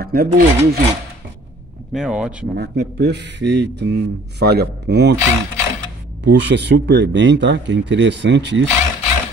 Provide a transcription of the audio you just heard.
Máquina é boa, viu, gente? A máquina é ótima. A máquina é perfeita, não falha ponto, puxa super bem, tá? Que é interessante isso.